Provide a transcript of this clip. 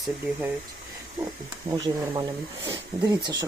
Бігають. Ну, може, і нормально. Дивіться, що.